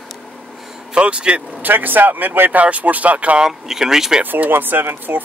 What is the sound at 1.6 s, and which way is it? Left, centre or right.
Speech, right.